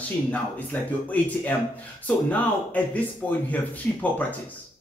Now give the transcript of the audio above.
Now. It's like your ATM. So now at this point, you have three properties.